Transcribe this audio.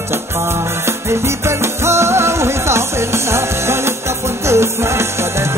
จัดมาให้พี่เป็นข้าวให้สาวเป็นนาผลิตผลเกิดมาก็ได้